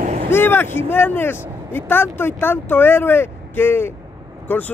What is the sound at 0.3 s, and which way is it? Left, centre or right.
Speech, left.